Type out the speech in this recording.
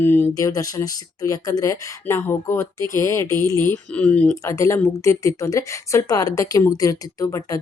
ದೇವ್ರ ದರ್ಶನ ಸಿಕ್ತು. ಯಾಕಂದರೆ ನಾವು ಹೋಗೋ ಹೊತ್ತಿಗೆ ಡೈಲಿ ಅದೆಲ್ಲ ಮುಗ್ದಿರ್ತಿತ್ತು, ಅಂದರೆ ಸ್ವಲ್ಪ ಅರ್ಧಕ್ಕೆ ಮುಗ್ದಿರ್ತಿತ್ತು. ಬಟ್.